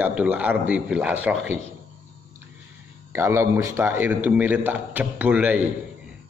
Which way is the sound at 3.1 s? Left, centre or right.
Centre.